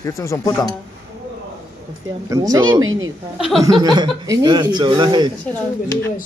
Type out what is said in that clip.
Thlir chhunzawm phawt ang. Kan chaw mai mai ni kha. Kan chaw la hei.